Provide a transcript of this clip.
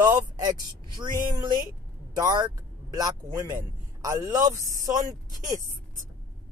Love extremely dark black women. I love sun-kissed.